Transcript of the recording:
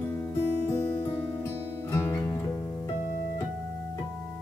(no speech)